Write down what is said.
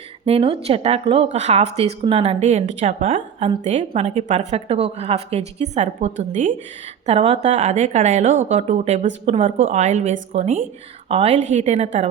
నేను చటాక్లో ఒక హాఫ్ తీసుకున్నానండి ఎండు చేప, అంతే మనకి పర్ఫెక్ట్గా ఒక హాఫ్ కేజీకి సరిపోతుంది. తర్వాత అదే కడాయిలో ఒక 2 టేబుల్ స్పూన్ వరకు ఆయిల్ వేసుకొని, ఆయిల్ హీట్ అయిన తర్వాత.